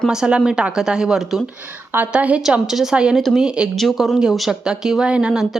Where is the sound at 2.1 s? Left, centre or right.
Right.